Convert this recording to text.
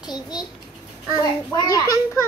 TV. You can put.